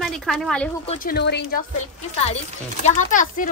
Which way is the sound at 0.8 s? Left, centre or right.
Left.